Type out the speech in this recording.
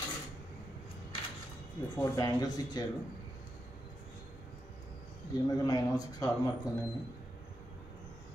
ఈ 4 బ్యాంగిల్స్ ఇచ్చారు. దీని మీద 916 హాల్ మార్క్ ఉందండి.